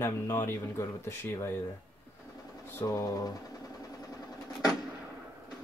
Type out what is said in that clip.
I'm not even good with the Shiva either. So.